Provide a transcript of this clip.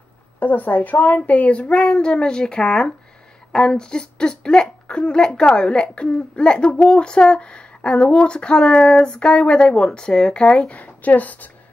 As I say, try and be as random as you can, and just let go, let the water and the watercolours go where they want to, okay? Just